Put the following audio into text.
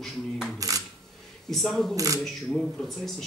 Порушення і недоліки. І саме головне, що ми в процесі.